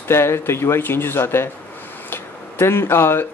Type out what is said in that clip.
There, the UI changes are there. Then